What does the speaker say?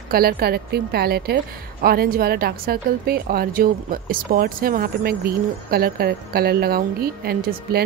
Colour correcting palette है, orange वाला dark circle पे, और जो स्पॉट्स हैं वहाँ पे मैं ग्रीन कलर लगाऊंगी and just blend.